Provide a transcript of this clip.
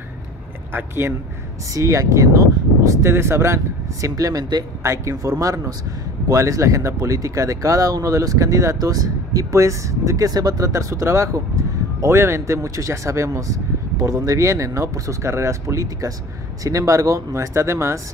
A quién sí, a quién no, ustedes sabrán. Simplemente hay que informarnos cuál es la agenda política de cada uno de los candidatos y pues de qué se va a tratar su trabajo. Obviamente muchos ya sabemos por dónde vienen, ¿no? Por sus carreras políticas. Sin embargo, no está de más.